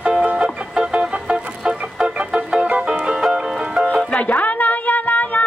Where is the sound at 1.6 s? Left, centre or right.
Right.